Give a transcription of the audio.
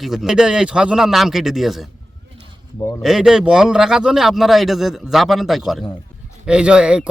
এটা এই ছজনের নাম কেটে দিয়েছে। এইটাই বল রাখার জন্য আপনারা এটা যে যা পারেন তাই করেন। এই যে এই।